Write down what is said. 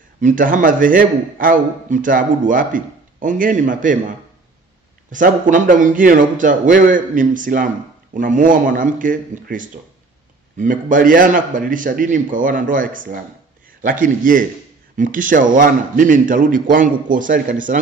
Mtahama dhehebu au mtaabudu wapi? Ongeeni mapema, kwa sababu kuna muda mwingine unakuta wewe ni Mwislamu unamuoa mwanamke Mkristo, mmekubaliana kubadilisha dini, mkaoana ndoa ya Kiislamu, lakini je, mkishaoana mimi nitarudi kwangu kusali kanisa langu?